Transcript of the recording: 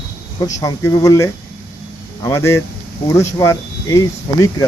খুব সংক্ষেপে বললে, আমাদের পৌরসভার এই শ্রমিকরা।